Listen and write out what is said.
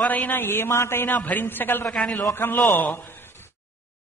ఎవరైనా ఏ మాటైనా భరించగలరు, కానీ లోకంలో.